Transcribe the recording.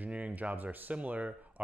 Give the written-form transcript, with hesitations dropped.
Engineering jobs are similar.